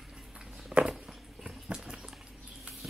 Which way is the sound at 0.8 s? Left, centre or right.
Centre.